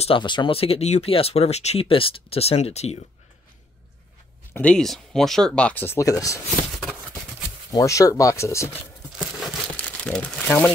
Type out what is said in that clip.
Office, or I'm going to take it to UPS, whatever's cheapest to send it to you. These, more shirt boxes. Look at this. More shirt boxes. I mean, how many